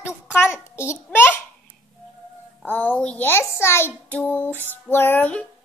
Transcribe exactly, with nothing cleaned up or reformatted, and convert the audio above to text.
You can't eat me? Oh, yes, I do, Worm.